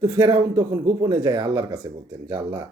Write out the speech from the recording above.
তো ফেরাউন তখন গোপনে যায় আল্লাহর কাছে বলতেন যে আল্লাহ,